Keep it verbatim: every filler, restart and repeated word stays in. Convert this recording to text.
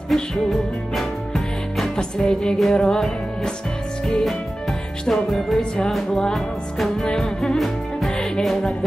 Спешу, как последний герой из сказки, чтобы быть обласканным. Иногда.